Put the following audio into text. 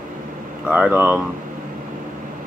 All right.